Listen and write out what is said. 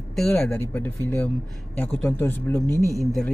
Lah daripada filem yang aku tonton sebelum ni ni, In the.